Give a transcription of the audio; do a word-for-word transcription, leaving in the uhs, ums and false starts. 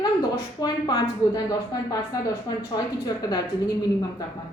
দশ পয়েন্ট পাঁচ বোধ হয়, দশ পয়েন্ট পাঁচ না দশ পয়েন্ট ছয় কিছু একটা দার্জিলিংয়ের মিনিমাম তাপমাত্রা।